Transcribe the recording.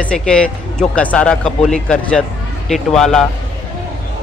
जैसे कि जो कसारा, खपोली, करजत, टिटवाला।